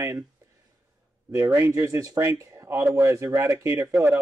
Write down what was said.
The Rangers is Frank. Ottawa is Eradicator. Philadelphia.